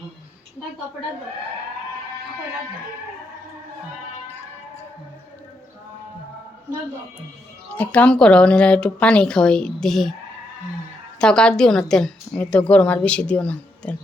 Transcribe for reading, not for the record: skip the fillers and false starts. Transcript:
এক কাম করো, ওনারা একটু পানি খাওয়াই দেখি। তাও আর দিও না তেল, আমি তো গরম, আর বেশি দিও না তেল।